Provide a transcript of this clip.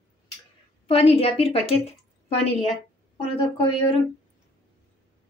Vanilya, bir paket vanilya. Onu da koyuyorum.